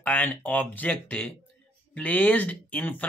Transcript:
An object placed in